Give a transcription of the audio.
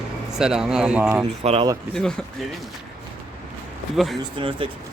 Selamünaleyküm. Tamam. Para alak biz. Geleyim mi? Üstünü örtek.